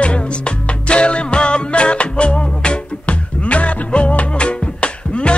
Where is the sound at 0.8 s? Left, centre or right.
Left.